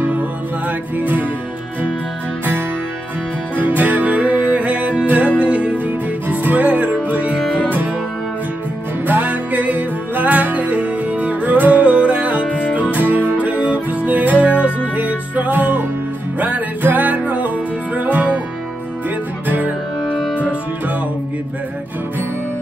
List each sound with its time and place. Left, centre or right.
0.0 s music: right
3.5 s music: right
6.2 s music: right
9.0 s music: right
12.4 s music: left
12.7 s music: right
13.4 s music: right
19.4 s music: right